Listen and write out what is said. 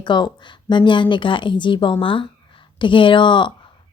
ကုတ်မမြနှစ်ကအိမ်ကြီးပေါ်မှာတကယ်တော့။